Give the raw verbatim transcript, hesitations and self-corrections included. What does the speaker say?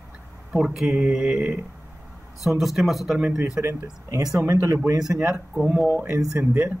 porque son dos temas totalmente diferentes. En este momento les voy a enseñar cómo encender.